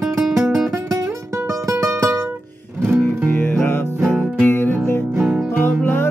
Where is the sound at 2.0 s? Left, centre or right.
Right.